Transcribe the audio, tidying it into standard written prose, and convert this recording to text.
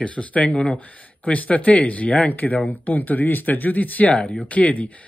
Che sostengono questa tesi anche da un punto di vista giudiziario. Chiedi